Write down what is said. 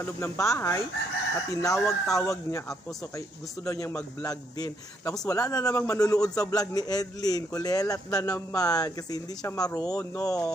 Loob ng bahay at tinawag-tawag niya ako. So kay, gusto daw niyang mag-vlog din. Tapos wala na namang manunood sa vlog ni Edlin. Kulelat na naman kasi hindi siya marunong.